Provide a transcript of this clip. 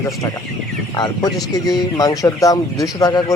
টাকা। আর 25 কেজি মাংসের দাম 200 টাকা করে।